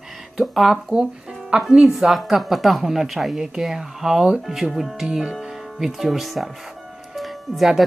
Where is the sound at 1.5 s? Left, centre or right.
Right.